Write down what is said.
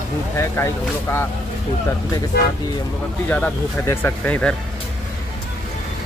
धूप है, कहीं हम लोग का उतरने के साथ ही हम लोग का ज़्यादा धूप है, देख सकते हैं इधर।